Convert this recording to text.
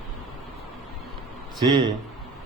જે.